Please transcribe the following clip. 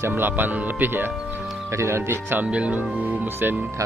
Jam 8 lebih ya. Jadi nanti sambil nunggu mesin.